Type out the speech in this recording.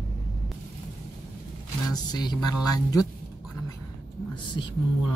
Masih berlanjut, masih mengulang.